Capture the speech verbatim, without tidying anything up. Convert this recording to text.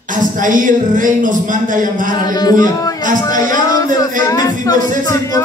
Hasta ahí el rey nos manda a llamar, aleluya. Hasta allá donde eh, Mefiboset se encontró.